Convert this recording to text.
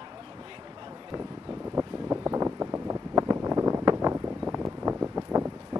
(no speech)